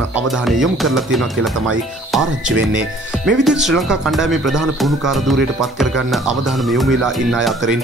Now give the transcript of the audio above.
අවධානය යොමු කරලා තියෙනවා කියලා තමයි ආරංචි වෙන්නේ. මේ විදිහට ශ්‍රී ලංකා කණ්ඩායමේ ප්‍රධාන පුහුණුකාර ධුරයට පත් කරගන්න අවධානය යොමු වෙලා ඉන්න අය අතරින්.